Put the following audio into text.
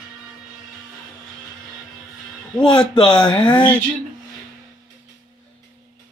What the heck? Legion?